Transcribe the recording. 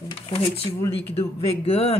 Corretivo líquido vegano.